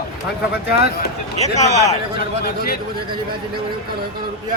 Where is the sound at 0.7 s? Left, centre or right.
Left.